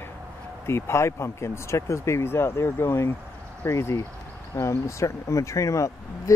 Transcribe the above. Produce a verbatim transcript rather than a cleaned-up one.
The pie pumpkins, check those babies out. They're going crazy. Um, starting, I'm gonna train them up.